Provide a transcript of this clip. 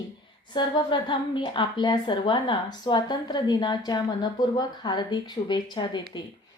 सर्वप्रथम मी आपल्या सर्वांना स्वातंत्र्य दिनाच्या मनपूर्वक हार्दिक शुभेच्छा देते.